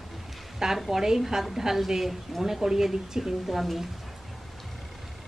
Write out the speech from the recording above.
তারপরেই ভাত ঢালবে, মনে করিয়ে দিচ্ছি কিন্তু আমি।